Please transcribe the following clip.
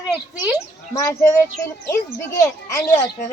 Favorite film? My favorite film is Begin. And your favorite?